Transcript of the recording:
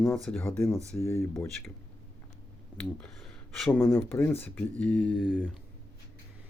12 годин цієї бочки. Що мене, в принципі, і.